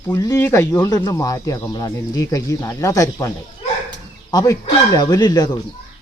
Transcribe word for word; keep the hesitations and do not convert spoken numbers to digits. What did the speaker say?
പുല്ല് ഈ കൈ കൊണ്ടുണ്ട് മാറ്റിയാക്കുമ്പോഴാണ് എന്റെ ഈ കൈ നല്ല തരിപ്പുണ്ടായി. അപ്പോൾ എനിക്ക് ലെവലില്ല തോന്നി.